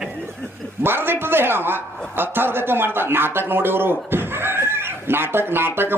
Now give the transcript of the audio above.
ಬರ್ದಿಟ್ಟದ ಹೇಳವ. ಅತ್ತಾರ್ಗತೆ ಮಾಡ್ತಾ ನಾಟಕ ನೋಡಿವ್ರು, ನಾಟಕ ನಾಟಕ.